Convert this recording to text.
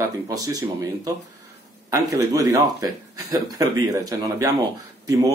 In qualsiasi momento, anche le 2 di notte, per dire, cioè non abbiamo timore.